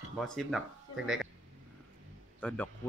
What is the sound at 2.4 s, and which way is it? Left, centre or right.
Speech, centre.